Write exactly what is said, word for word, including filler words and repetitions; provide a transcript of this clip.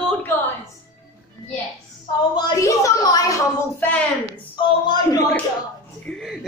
God, guys. Yes. Oh my god. These are my humble fans. Oh my god, guys.